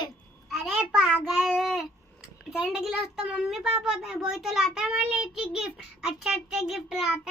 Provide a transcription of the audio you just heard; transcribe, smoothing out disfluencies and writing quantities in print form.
अरे पागल, Santa Claus तो मम्मी पापा होते हैं, वही तो लाता है हमारे लिए गिफ्ट, अच्छे अच्छे गिफ्ट लाते।